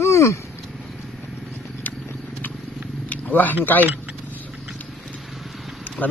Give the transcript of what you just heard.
Wah, cay.